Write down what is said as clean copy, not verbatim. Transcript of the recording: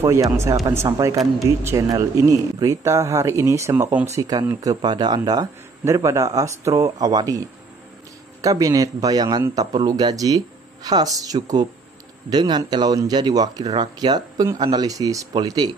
Yang saya akan sampaikan di channel ini. Berita hari ini saya mau kongsikan kepada anda daripada Astro Awani. Kabinet bayangan tak perlu gaji, khas cukup dengan elaun jadi wakil rakyat, penganalisis politik.